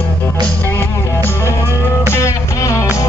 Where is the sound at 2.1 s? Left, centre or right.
Left.